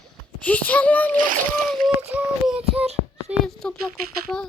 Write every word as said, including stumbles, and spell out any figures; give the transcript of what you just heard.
Yeter lan, yeter yeter yeter. Suyu toprakla kapa.